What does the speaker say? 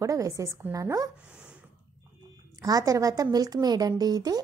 కూడా వేసేసుకున్నాను. ఆ తర్వాత మిల్క్ మేడ్ అండి ఇది.